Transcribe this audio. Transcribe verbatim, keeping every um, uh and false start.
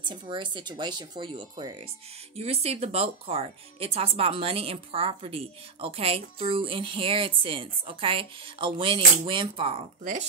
Temporary situation for you, Aquarius. You received the boat card. It talks about money and property, okay, through inheritance, okay, a winning windfall. Bless.